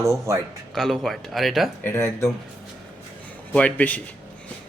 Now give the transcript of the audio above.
White. কালো white. আর এটা? এটা একদম হোয়াইট বেশি।